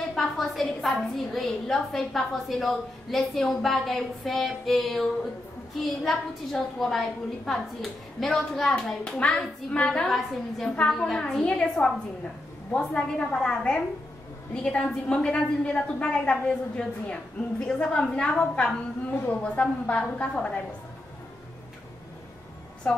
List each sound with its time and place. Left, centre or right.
0.1 s a woman's voice: centre
10.0 s a woman's voice: centre
22.8 s a woman's voice: centre